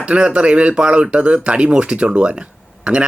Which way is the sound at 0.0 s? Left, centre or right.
Right.